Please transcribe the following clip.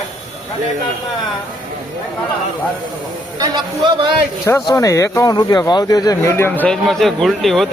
651 રૂપિયા ભાવ થયો છે. મીડિયમ સાઈઝમાં છે, ગુલટી હોત.